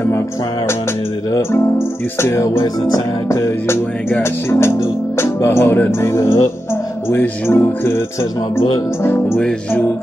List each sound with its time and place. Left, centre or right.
1.5 s speech: left